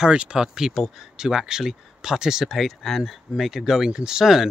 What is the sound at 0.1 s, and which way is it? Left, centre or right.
Speech, right.